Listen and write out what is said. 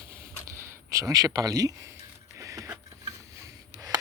Czy on się pali?